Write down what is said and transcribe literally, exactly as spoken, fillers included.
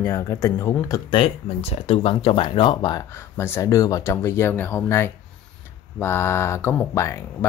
Nhờ cái tình huống thực tế mình sẽ tư vấn cho bạn đó và mình sẽ đưa vào trong video ngày hôm nay. Và có một bạn.